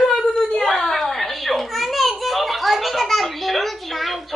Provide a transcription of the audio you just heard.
아이고 눈이야. 아니, 이제 언니가 나 누르지 마.